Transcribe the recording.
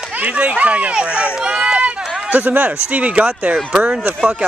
DJ kind of got burned. Doesn't matter. Stevie got there, burned the fuck out.